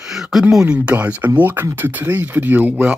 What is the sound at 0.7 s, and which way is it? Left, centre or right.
Speech, right.